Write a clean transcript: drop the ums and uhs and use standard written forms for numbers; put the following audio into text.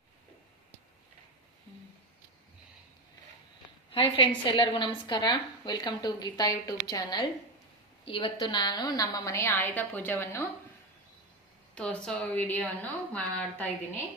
Hi friends, ಎಲ್ಲರಿಗೂ ನಮಸ್ಕಾರ. Welcome to Geetha YouTube channel. ಇವತ್ತು ನಾನು ನಮ್ಮ ಮನೆಯ ಆಯುಧ ಪೂಜಾವನ್ನು ತೋರಿಸೋ ವಿಡಿಯೋವನ್ನು ಮಾಡ್ತಾ ಇದ್ದೀನಿ.